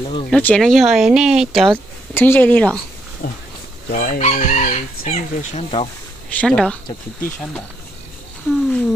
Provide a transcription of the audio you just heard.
Lúc chuyện này giờ nè cho thằng gì đi rồi. Cho em thằng gì sáng đầu. Sáng đầu. Cho cái tí sáng đầu.